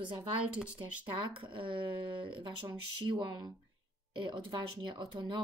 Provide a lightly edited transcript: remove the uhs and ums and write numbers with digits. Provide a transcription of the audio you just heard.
Zawalczyć też, tak, Waszą siłą odważnie o to.